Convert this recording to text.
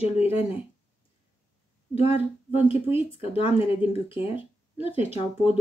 Lui René. Doar vă închipuiți că doamnele din Beaucaire nu treceau podul.